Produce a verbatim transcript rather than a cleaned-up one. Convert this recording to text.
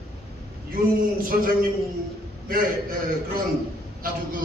윤 선생님의 그런 아주 그.